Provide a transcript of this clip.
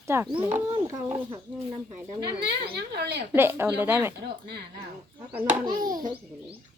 จัก นอนเขาหักยังน้ำหายน้ำ ดำหน้ายังเราแล้ว เละเอาเลยได้ไหม กระโดดหน้าเรา เขาก็นอนเทิงหมดเลย